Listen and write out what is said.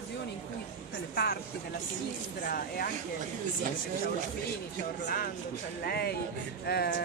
In cui tutte le parti della sinistra e anche il PD, perché c'è Orfini, c'è Orlando, c'è lei,